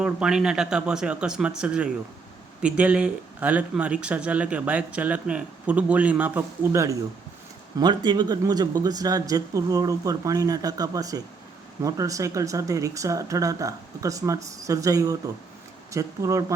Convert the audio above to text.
Road પાણીના ટાંકા પાસે અકસ્માત સર્જાયો. પીધેલી હાલતમાં રિક્ષા ચાલકે બાઇક ચાલકને ફૂટબોલની માફક ઉડાડ્યો. મળતી વિગત મુજબ, બગસરા જેતપુર રોડ ઉપર પાણીના ટાંકા પાસે મોટરસાયકલ સાથે રિક્ષા અથડાતા અકસ્માત સર્જાયો હતો. જેતપુર રોડ.